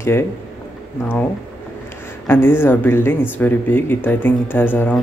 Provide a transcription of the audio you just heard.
Okay, now, and this is our building. It's very big. I think it has around